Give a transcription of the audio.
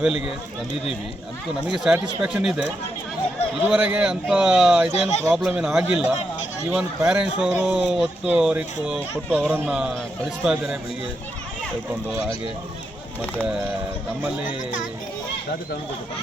ಲೆವೆಲ್ಗೆ ತಂದಿದ್ದೀವಿ. ಅಂತೂ ನಮಗೆ ಸ್ಯಾಟಿಸ್ಫ್ಯಾಕ್ಷನ್ ಇದೆ. ಇದುವರೆಗೆ ಅಂಥ ಇದೇನು ಪ್ರಾಬ್ಲಮ್ ಏನು ಆಗಿಲ್ಲ. ಈವನ್ ಪ್ಯಾರೆಂಟ್ಸ್ ಅವರು ಹೊತ್ತು ಅವ್ರಿಗೆ ಕೊಟ್ಟು ಅವರನ್ನು ಕಳಿಸ್ತಾ ಇದ್ದಾರೆ ಬೆಳಿಗ್ಗೆ ಹೇಳ್ಕೊಂಡು. ಹಾಗೆ ಮತ್ತು ನಮ್ಮಲ್ಲಿ.